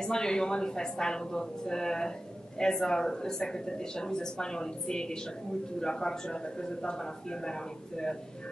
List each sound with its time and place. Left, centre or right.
0.0 s speech: centre